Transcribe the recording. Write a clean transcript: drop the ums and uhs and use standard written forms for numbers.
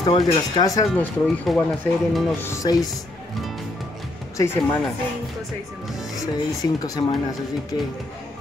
Cristóbal de las Casas, nuestro hijo va a nacer en unos 6 semanas. 5 o 6 semanas. 6, 5 semanas, así que.